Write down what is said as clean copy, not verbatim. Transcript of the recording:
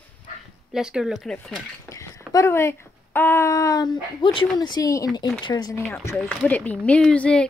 Let's go look at it for now. By the way, what do you want to see in the intros and the outros? Would it be music?